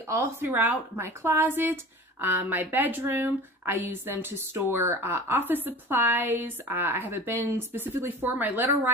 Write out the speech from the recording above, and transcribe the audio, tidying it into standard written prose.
All throughout my closet, my bedroom. I use them to store office supplies. I have a bin specifically for my letter.